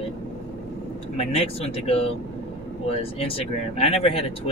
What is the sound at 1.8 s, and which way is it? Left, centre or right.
Speech, left.